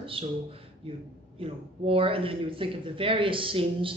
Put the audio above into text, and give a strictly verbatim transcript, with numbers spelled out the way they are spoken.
So you, you know, war, and then you would think of the various scenes.